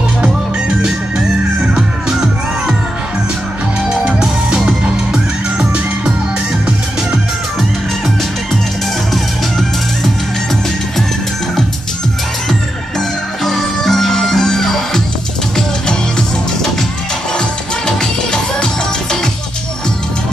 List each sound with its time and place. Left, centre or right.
1.8 s music: centre
4.8 s music: right
9.1 s music: centre
13.4 s music: centre
17.4 s music: centre